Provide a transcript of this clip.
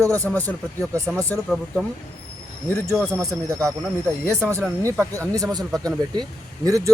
సమస్యలు, ప్రతి ఒక్క సమస్యలు ప్రభుత్వం నిరుద్యోగుల సమస్య మీద కాకుండా మిగతా ఏ సమస్యలు అన్ని సమస్యలు పక్కన పెట్టి నిరుద్యోగ.